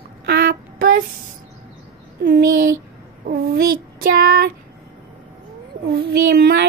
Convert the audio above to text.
आपस में विचार विमर्श।